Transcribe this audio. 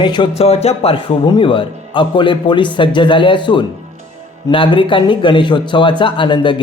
गणेशोत्सवाच्या पार्श्वभूमीवर अकोले पोलीस सज्ज झाले असून नागरिकांनी गणेशोत्सवाचा आनंद.